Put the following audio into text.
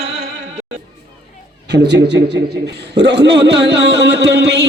রহমত আলম তুমি।